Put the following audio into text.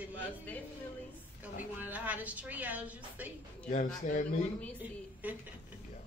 Most definitely. It's gonna be one of the hottest trios you see. You understand me? Miss it. Yeah.